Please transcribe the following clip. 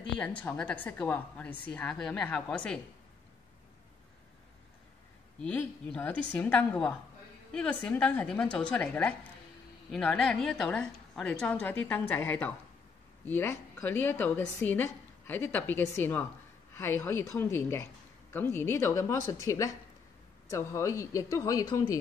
啲隱藏嘅特色嘅喎，我哋試下佢有咩效果先。咦，原來有啲閃燈嘅喎，呢個閃燈係點樣做出嚟嘅呢？原來咧呢一度呢，我哋裝咗一啲燈仔喺度，而呢，佢呢一度嘅線呢，係一啲特別嘅線喎，係可以通電嘅。咁而呢度嘅魔術貼呢，就可以，亦都可以通電。